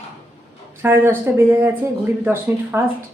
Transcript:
10:30 বেজে গেছে, ঘড়ি 10 মিনিট ফাস্ট।